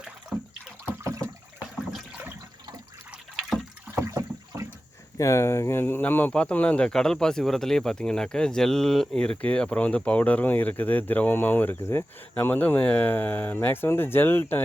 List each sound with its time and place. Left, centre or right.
4.0 s a sound: right
5.1 s speech: left
12.4 s speech: left